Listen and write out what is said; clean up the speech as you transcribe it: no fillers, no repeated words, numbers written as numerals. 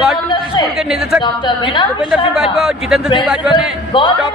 School के निदेशक भूपेंद्र सिंह बाजवा और जितेंद्र सिंह बाजवा ने।